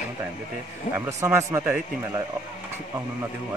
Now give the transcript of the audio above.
त हामीले त्यही हाम्रो समाजमा त है तिमीहरूलाई आउनु नदेऊ।